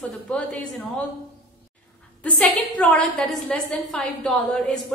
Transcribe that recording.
For the birthdays and all. The second product that is less than $5 is.